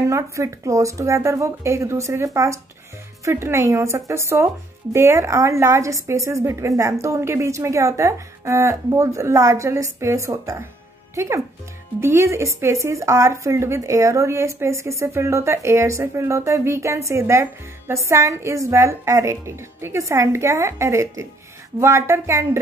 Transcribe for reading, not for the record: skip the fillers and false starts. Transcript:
Not fit close together, वो एक दूसरे के पास फिट नहीं हो सकते। So there are large spaces between them, तो उनके बीच में क्या होता है, बहुत लार्जर स्पेस होता है, ठीक है। These spaces are filled with air, और ये स्पेस किससे फिल्ड होता है, एयर से फिल्ड होता है। We can say that the sand is well aerated, ठीक है, सैंड क्या है, aerated. Water can